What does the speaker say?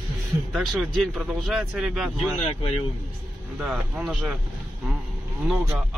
Так что день продолжается, ребят. Юный аквариумист. Да, он уже много.